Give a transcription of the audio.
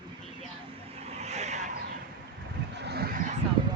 Iya, ang aking asawa.